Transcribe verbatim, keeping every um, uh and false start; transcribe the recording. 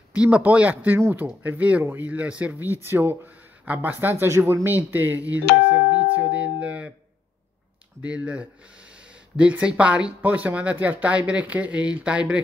Thiem poi ha tenuto, è vero, il servizio abbastanza agevolmente, il servizio del, del, del sei pari, poi siamo andati al tie break e il tie break.